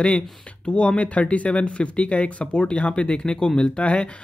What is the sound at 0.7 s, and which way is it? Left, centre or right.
Speech, left.